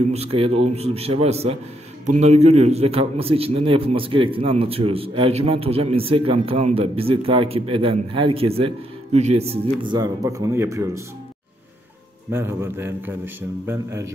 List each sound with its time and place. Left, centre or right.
0.0 s a man's voice: right
12.3 s a man's voice: centre